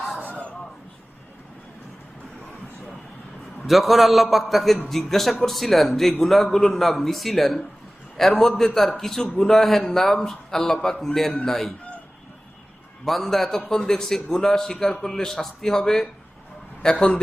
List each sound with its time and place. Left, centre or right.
0.3 s a sound: left
3.7 s a man's voice: centre
13.1 s a man's voice: centre